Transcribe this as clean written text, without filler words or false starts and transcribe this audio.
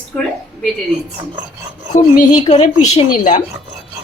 করে বেটে নিচ্ছি। খুব মিহি করে পিষে নিলাম।